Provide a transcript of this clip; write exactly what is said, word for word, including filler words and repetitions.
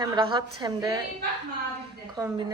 Hem rahat hem de kombine.